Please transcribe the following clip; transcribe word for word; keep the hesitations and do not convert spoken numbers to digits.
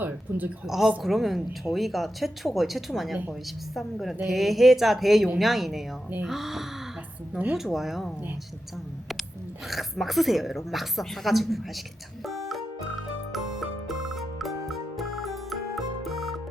본 적이 거의 아 없어요. 그러면 저희가 최초 거의 최초 마냥 네. 거의 십삼 그램 네. 대혜자 대용량이네요. 네, 맞습니다. 너무 좋아요, 네. 진짜. 맞습니다. 막, 막 쓰세요, 여러분. 막 써 사가지고 아시겠죠?